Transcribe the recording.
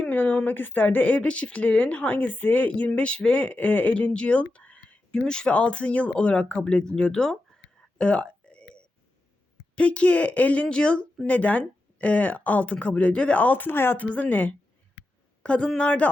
Milyoner Olmak İster'de evli çiftlerin hangisi 25 ve 50. yıl gümüş ve altın yıl olarak kabul ediliyordu? Peki 50. yıl neden altın kabul ediliyor ve altın hayatımızda ne? Kadınlarda